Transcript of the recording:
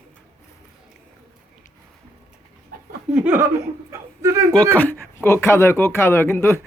Coke খাওয়া যাবে, Coke খাওয়া যাবে কিন্তু।